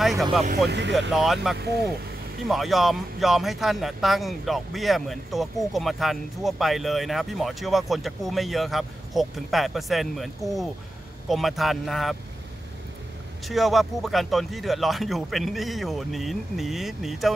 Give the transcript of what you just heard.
ให้สำหรับคนที่เดือดร้อนมากู้พี่หมอยอมให้ท่านนะตั้งดอกเบี้ยเหมือนตัวกู้กรมธรรม์ทั่วไปเลยนะครับพี่หมอเชื่อว่าคนจะกู้ไม่เยอะครับ 6-8% เหมือนกู้ กรมธรรม์นะครับ เชื่อว่าผู้ประกันตนที่เดือดร้อนอยู่เป็นหนี้อยู่หนีเจ้า